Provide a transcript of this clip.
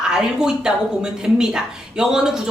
알고 있다고 보면 됩니다. 영어는 구조.